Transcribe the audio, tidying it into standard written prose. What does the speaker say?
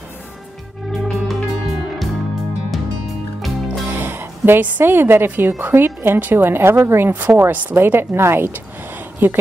They say that if you creep into an evergreen forest late at night, you can